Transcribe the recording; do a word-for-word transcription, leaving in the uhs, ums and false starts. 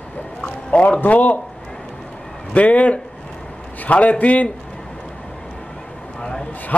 অর্ধ, দেড়, সাড়ে তিন।